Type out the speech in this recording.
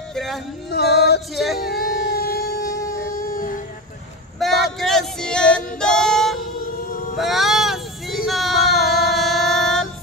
Tras noche va creciendo más y más.